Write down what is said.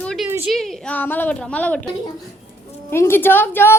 చూసి మళ్ళా కొట్టరా, మళ్ళా కొట్టరా. ఇంక జోక్ జోక్.